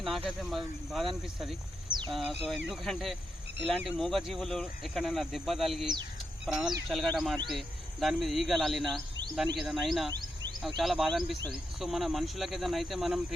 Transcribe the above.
నాకైతే బాధ అనిపిస్తుంది. సో ఎందుకంటే ఇలాంటి మూగజీవులు ఎక్కడైనా దెబ్బ తగిలి ప్రాణాలు చెలగాట మాడితే, దాని మీద ఈగలు అల్లినా, దానికి ఏదైనా అయినా నాకు చాలా బాధ అనిపిస్తుంది. సో మన మనుషులకి ఏదైనా అయితే మనం.